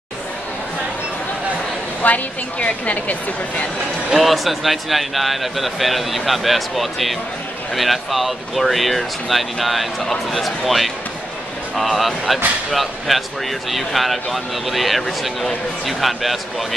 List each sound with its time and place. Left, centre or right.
2.0 s a woman's voice: left
4.2 s speech: centre